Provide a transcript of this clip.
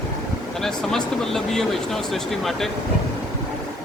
અને સમસ્ત વલ્લભીય વૈષ્ણવ સૃષ્ટિ માટે.